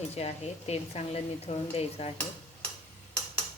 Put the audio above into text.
घ्यायचे आहे. तेल चांगलं निथळून द्यायचं आहे.